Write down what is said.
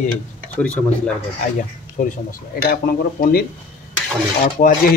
ସୋରିଷ ମସଲାରେ। ଆଜ୍ଞା, ସୋରିଷ ମସଲା। ଏଇଟା ଆପଣଙ୍କର ପନିର ଅଳ୍ପ ଆଜି।